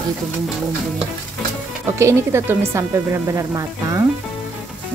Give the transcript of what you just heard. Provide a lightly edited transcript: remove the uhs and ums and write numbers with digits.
Gitu bumbu-bumbunya. Oke, ini kita tumis sampai benar-benar matang.